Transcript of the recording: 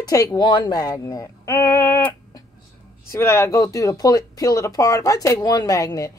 Take one magnet. See what I got to go through to pull it, peel it apart. If I take one magnet.